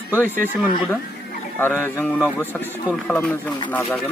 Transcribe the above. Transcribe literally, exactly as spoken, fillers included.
एसे एसे मोनबोदों आरो जों उनावबो साक्सेसफुल खालामनो जों नाजागोन।